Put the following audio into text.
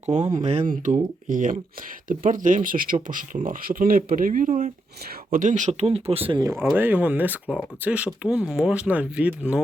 Рекомендуємо. Тепер дивимося, що по шатунах. Шатуни перевірили. Один шатун посинів, але його не склав. Цей шатун можна відновити.